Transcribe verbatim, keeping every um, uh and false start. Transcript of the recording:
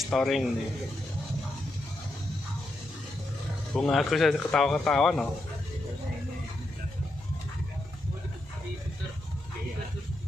Storing nih. Bung Agus aja ketawa-ketawa no.